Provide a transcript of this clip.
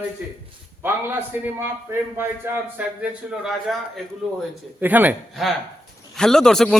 হয়েছে। Bangla cinema Prem by chance, এক যে ছিল রাজা, এগুলো হয়েছে এখানে। হ্যাঁ। হ্যালো দর্শক।